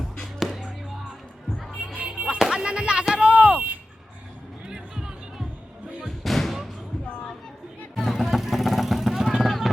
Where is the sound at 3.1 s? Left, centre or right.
Right.